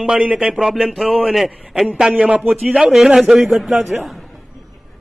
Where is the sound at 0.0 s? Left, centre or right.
Centre.